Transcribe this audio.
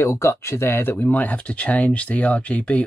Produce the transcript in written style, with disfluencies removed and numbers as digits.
Little gotcha there that we might have to change the RGB.